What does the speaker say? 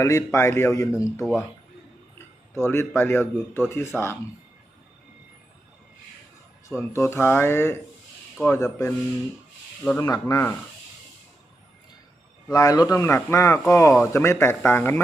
รีดปลายเรียวอยู่หนึ่งตัว ตัวรีดปลายเรียวอยู่ตัวที่สาม ส่วนตัวท้ายก็จะเป็น ลดน้ำหนักหน้า ลายลดน้ำหนักหน้าก็จะไม่แตกต่างกัน